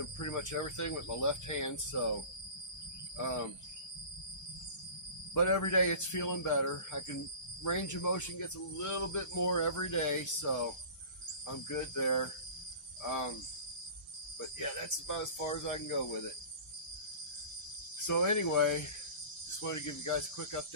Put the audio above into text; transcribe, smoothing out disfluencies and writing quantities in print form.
Pretty much everything with my left hand, so but every day it's feeling better. Range of motion gets a little bit more every day, so I'm good there. But yeah, that's about as far as I can go with it. So anyway, just wanted to give you guys a quick update.